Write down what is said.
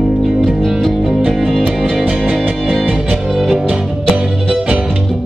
(no speech)